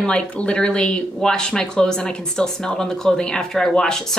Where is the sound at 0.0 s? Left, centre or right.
Left.